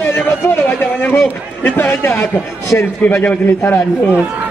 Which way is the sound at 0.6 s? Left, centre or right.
Left.